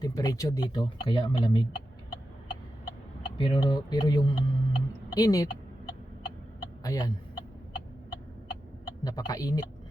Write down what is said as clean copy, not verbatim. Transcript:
Temperature dito, kaya malamig. Pero yung init, ayan, napakainit.